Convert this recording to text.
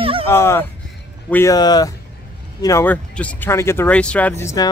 You know, we're just trying to get the race strategies down.